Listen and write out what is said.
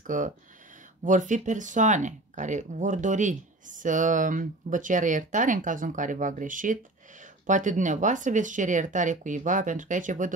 Că vor fi persoane care vor dori să vă ceară iertare în cazul în care v-a greșit. Poate dumneavoastră veți cere iertare cuiva, pentru că aici văd.